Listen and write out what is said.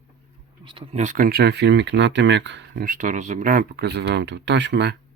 Ostatnio skończyłem filmik na tym, jak już to rozebrałem, pokazywałem tą taśmę.